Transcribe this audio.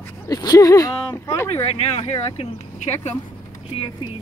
Probably right now. Here, I can check him, see if he's.